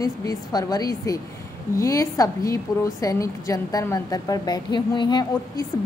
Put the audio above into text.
19-20 फरवरी से ये सभी पूर्व सैनिक जंतर मंतर पर बैठे हुए हैं और इस।